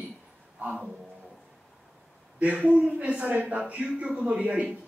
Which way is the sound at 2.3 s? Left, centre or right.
Right.